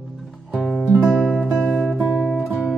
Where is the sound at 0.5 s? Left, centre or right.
Centre.